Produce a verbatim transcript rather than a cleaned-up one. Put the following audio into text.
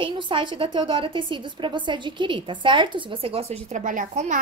Tem no site da Teodora Tecidos pra você adquirir, tá certo? Se você gosta de trabalhar com